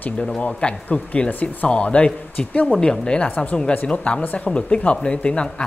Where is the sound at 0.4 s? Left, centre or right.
Left.